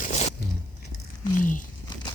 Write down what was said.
นี่